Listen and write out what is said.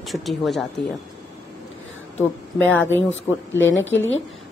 छुट्टी हो जाती है। तो मैं आ गई हूँ उसको लेने के लिए।